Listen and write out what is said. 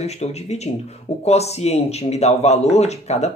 Eu estou dividindo. O quociente me dá o valor de cada